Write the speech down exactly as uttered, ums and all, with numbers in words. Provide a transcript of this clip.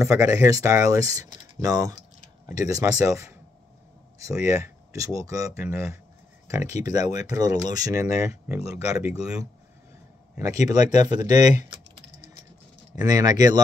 If I got a hairstylist, no, I did this myself. So yeah, just woke up and uh, kind of keep it that way. Put a little lotion in there, maybe a little Gotta Be glue. And I keep it like that for the day. And then I get